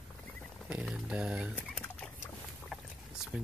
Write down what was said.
And it's been